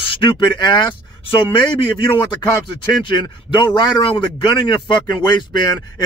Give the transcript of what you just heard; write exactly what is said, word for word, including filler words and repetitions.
Stupid ass. So maybe if you don't want the cops' attention, don't ride around with a gun in your fucking waistband.